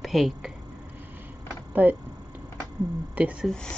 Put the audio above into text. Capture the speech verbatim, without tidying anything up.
Opaque. But this is